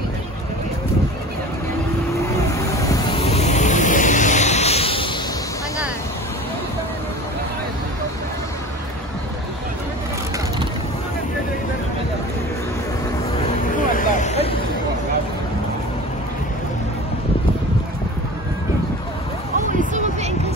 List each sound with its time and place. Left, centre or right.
2.7 s vehicle: centre
13.7 s vehicle: left
19.8 s music: right